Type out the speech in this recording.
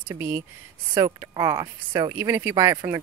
To be soaked off. So even if you buy it from the